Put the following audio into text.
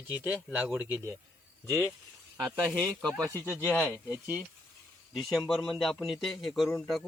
इथे लागवड केली आहे. जे आता हे कपाशीचं जे आहे याची डिसेंबरमध्ये आपण इथे हे करून टाकू.